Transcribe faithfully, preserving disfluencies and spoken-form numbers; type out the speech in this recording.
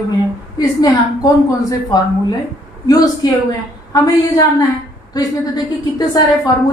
हुए हैं, इसमें हम कौन कौन से फार्मूले यूज किए हुए हैं, हमें ये जानना है। तो इसमें तो देखिए कितने सारे फार्मूले।